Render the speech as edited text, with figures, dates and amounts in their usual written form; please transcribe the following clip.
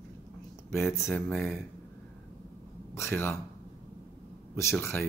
בעצם בחירה ושל חיים.